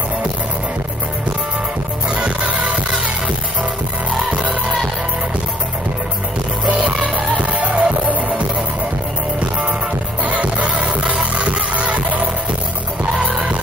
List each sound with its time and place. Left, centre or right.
2.1 s music: right
6.6 s music: right
10.2 s music: right